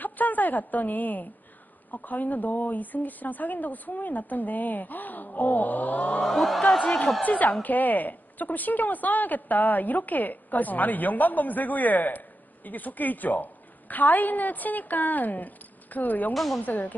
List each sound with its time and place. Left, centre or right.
0.0 s a woman's voice: left
6.2 s speech: centre
7.2 s a woman's voice: left